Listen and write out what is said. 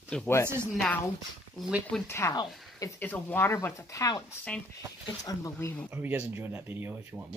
It's wet. This is now liquid towel. It's a water, but it's a towel at the same. It's unbelievable. I hope you guys enjoyed that video. If you want more.